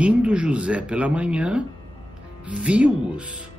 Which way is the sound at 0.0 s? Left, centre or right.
Centre.